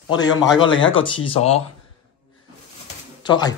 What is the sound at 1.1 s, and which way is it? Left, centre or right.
Speech, centre.